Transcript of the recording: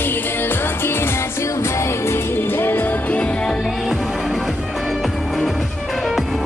Even looking at you, baby, they're looking at me.